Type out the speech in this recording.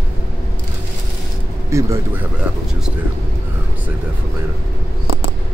Even though I do have apple juice there, I'll save that for later.